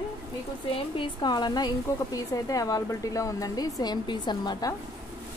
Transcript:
మీకు same piece కావాలన్నా ఇంకొక పీస్ అయితే అవైలబిలిటీలో ఉందండి, సేమ్ పీస్ అనమాట.